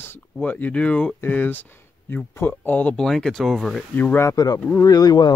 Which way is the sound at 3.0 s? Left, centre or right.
Centre.